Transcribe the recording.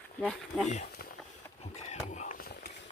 Yeah. Okay, I will.